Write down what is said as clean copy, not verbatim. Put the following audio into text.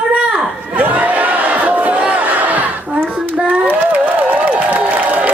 고맙습니다.